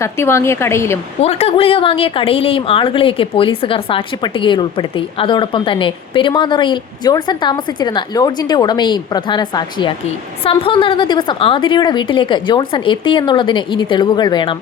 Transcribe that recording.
കത്തി വാങ്ങിയ കടയിലും ഉറക്ക ഗുളിക വാങ്ങിയ കടയിലെയും ആളുകളെയൊക്കെ പോലീസുകാർ സാക്ഷിപ്പട്ടികയിൽ ഉൾപ്പെടുത്തി. അതോടൊപ്പം തന്നെ പെരുമാതുറയിൽ ജോൺസൺ താമസിച്ചിരുന്ന ലോഡ്ജിന്റെ ഉടമയെയും പ്രധാന സാക്ഷിയാക്കി. സംഭവം നടന്ന ദിവസം ആതിരയുടെ വീട്ടിലേക്ക് ജോൺസൺ എത്തിയെന്നുള്ളതിന് ഇനി തെളിവുകൾ വേണം.